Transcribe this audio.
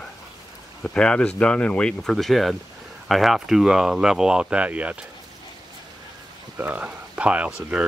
The pad is done and waiting for the shed. I have to level out that yet. The piles of dirt.